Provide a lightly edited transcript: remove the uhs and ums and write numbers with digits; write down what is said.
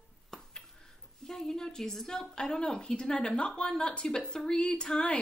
Yeah, you know Jesus. No, I don't know. He denied him not one, not two, but 3 times.